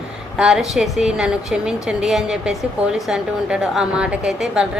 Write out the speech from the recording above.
Arrest చేసి నన్ను క్షమించండి అని చెప్పేసి పోలీసు అంటూ ఉంటాడు. ఆ మాటకైతే బలరాం.